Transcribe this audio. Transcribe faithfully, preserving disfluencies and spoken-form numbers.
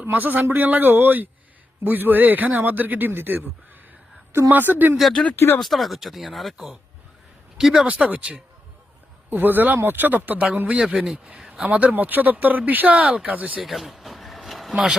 মাছের সাইনবোর্ড লাগে ওই বুঝবো এ এখানে আমাদেরকে ডিম দিতে হইব। তুই মাছের ডিম দেওয়ার জন্য কি ব্যবস্থাটা করছো তুই? আরে ক, কি ব্যবস্থা করছে উপজেলা মৎস্য দপ্তর দাগনভূঞা ফেনী? আমাদের মৎস্য দপ্তরের বিশাল কাজ হয়েছে এখানে। মাশা।